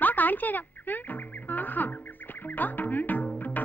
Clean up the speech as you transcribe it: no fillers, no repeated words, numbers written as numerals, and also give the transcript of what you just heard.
വാ, കാണിച്ചു തരാം. ആഹാ. വാ.